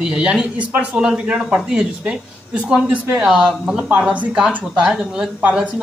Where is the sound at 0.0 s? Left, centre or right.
Centre.